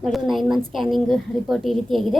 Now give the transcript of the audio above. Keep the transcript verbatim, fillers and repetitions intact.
ನೋಡಿ, nine month scanning report ಈ ರೀತಿಯಾಗಿದೆ.